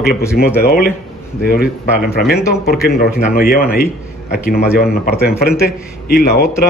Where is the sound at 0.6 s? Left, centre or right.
Left.